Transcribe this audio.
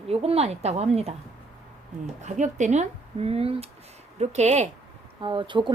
요것만 있다고 합니다. 예, 가격대는 이렇게 조금.